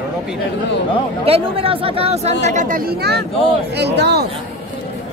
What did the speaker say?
¿Qué número ha sacado Santa Catalina? El 2.